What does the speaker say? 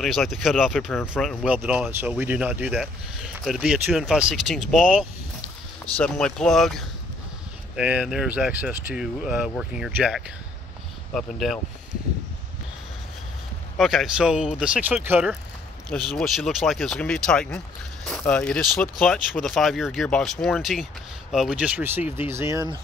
Companies like to cut it off up here in front and weld it on, so we do not do that. It'll be a 2 5/16 ball, 7-way plug, and there's access to working your jack up and down. Okay, so the 6-foot cutter, this is what she looks like. It's going to be a Titan. It is slip clutch with a 5-year gearbox warranty. We just received these in.